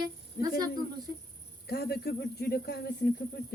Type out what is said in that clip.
Nasıl yaptın bunu sen? Kahve köpürtücüyle kahvesini köpürttüm.